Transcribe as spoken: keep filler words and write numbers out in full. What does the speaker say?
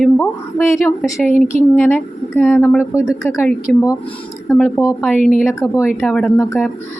വരുമ്പോൾ വരും. പക്ഷേ എനിക്കിങ്ങനെ നമ്മളിപ്പോൾ ഇതൊക്കെ കഴിക്കുമ്പോൾ, നമ്മളിപ്പോൾ പഴനിയിലൊക്കെ പോയിട്ട് അവിടെ നിന്നൊക്കെ.